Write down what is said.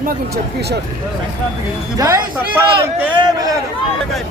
చెప్పు కిషోర్. జై శ్రీరామ్. ఇంకేమీ లేదు.